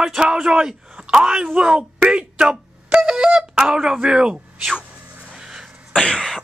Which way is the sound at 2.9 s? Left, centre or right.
Centre.